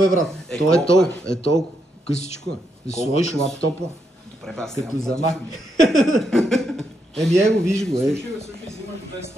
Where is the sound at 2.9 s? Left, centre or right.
Left.